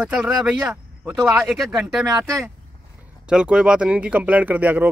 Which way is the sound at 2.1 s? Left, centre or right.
Right.